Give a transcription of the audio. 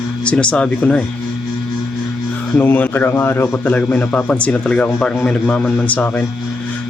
Sinasabi ko na eh. Nung mga nakaraang araw pa talaga may napapansin na talaga akong parang may nagmamanman sa akin.